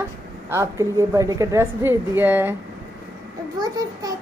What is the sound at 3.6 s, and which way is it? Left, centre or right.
Speech, centre.